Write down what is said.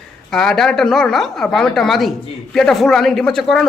আর ডানেরটা নর না, আর বামেরটা মাদি। জি। পেয়ারটা ফুল রানিং, ডিম বাচ্চা করানো।